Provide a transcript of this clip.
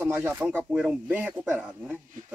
Mas já está um capoeirão bem recuperado, né?